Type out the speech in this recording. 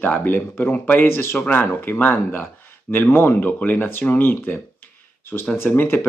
Per un paese sovrano che manda nel mondo con le Nazioni Unite sostanzialmente per